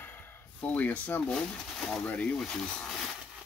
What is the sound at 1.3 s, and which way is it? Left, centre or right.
Speech, centre.